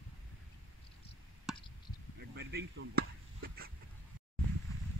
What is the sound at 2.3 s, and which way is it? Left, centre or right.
Chop, right.